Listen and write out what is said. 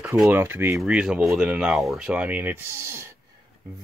Cool enough to be reasonable within an hour. So, I mean, it's